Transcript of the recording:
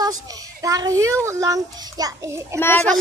Waren heel lang, ja, maar we